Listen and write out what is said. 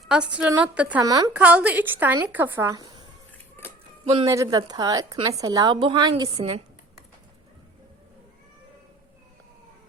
Astronot da tamam. Kaldı 3 tane kafa. Bunları da tak. Mesela bu hangisinin?